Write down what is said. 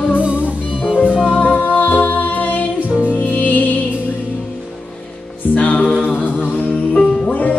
Find me somewhere.